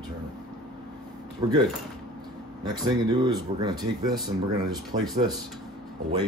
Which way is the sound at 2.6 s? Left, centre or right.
Centre.